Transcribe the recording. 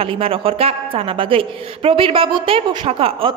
Lima rohorka chana bagui. Prabir babu tei bo saka.